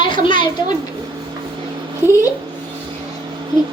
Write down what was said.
Khmer.